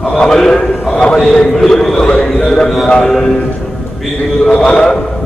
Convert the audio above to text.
அவர்கள் அவற்றை விளிம்பு வரை நிரப்பினார்கள். பின்பு அவர்.